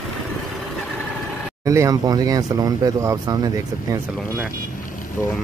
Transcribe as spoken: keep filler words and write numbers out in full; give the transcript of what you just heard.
Finally हम पहुंच गए हैं सैलून पे। तो आप सामने देख सकते हैं सैलून है। तो।